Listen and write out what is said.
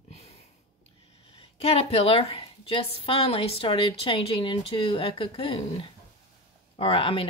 Caterpillar just finally started changing into a cocoon. Or, I mean,